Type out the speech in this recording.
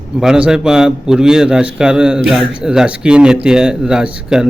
बाळासाहेब, पूर्वी राजकीय नेते, राजकारणी.